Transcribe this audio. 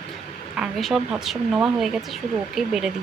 আগে সব ভাত সব নেওয়া হয়ে গেছে, শুধু ওকেই বেড়ে দিই।